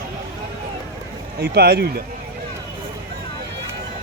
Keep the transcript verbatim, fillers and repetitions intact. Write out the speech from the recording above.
ഇപ്പം ആരുമില്ല.